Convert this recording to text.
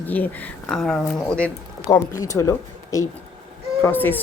গিয়ে ওদের কমপ্লিট হলো এই প্রসেস।